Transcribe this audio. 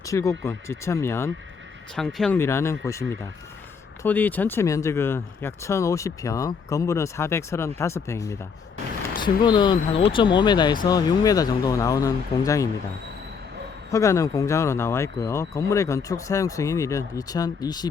칠곡군 지천면 창평리라는 곳입니다. 토지 전체 면적은 약 1050평, 건물은 435평입니다. 층고는 한 5.5m에서 6m 정도 나오는 공장입니다. 허가는 공장으로 나와 있고요. 건물의 건축 사용 승인일은 2020.